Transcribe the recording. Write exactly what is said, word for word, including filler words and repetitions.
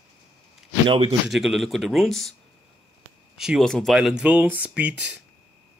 Now we're going to take a look at the runes. She was on Violent Will, Speed.